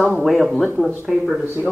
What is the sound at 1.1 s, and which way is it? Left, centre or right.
Speech, centre.